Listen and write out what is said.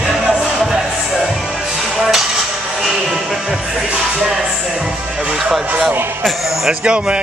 Everybody's fighting for that one. Let's go, man.